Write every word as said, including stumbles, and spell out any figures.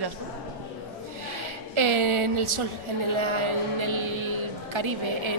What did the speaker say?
En el sol, en el, en el Caribe, en